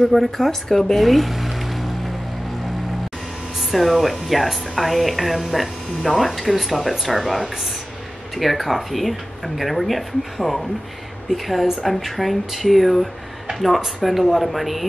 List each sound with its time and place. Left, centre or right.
0.0 s speech: centre
3.5 s speech: centre